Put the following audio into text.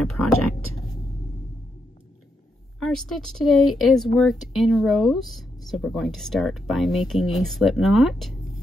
Project. Our stitch today is worked in rows, so we're going to start by making a slip knot.